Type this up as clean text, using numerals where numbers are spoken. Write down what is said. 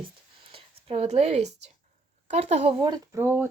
Справедливість. Карта говорить про